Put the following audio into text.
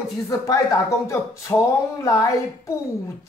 其是拍打工作从来不。